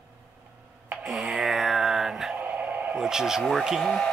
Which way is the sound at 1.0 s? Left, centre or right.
Centre.